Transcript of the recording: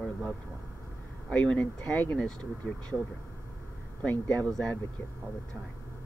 Loved one? Are you an antagonist with your children, playing devil's advocate all the time?